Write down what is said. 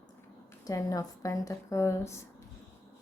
Ten of Pentacles.